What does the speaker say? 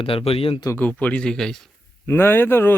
વધારે ભરીએ ને તો ઘઉં પડી જાય ગાઈસ. ના, એ તો રોજ.